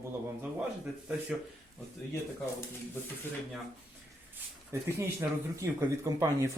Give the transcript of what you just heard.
Було вам зауважити, це те, що от є така от безпосередня технічна роздруківка від компанії.